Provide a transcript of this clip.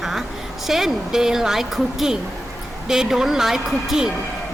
เช่น They like cooking. They don't like cooking.